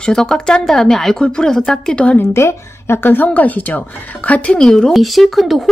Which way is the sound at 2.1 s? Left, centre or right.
Left.